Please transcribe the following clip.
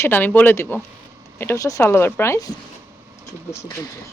সেটা আমি বলে দিব। এটা হচ্ছে সালোয়ার, প্রাইস 1450।